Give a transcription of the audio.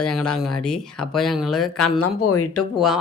ഞങ്ങളുടെ അങ്ങാടി. അപ്പോൾ ഞങ്ങൾ കണ്ണം പോയിട്ട് പോവാം.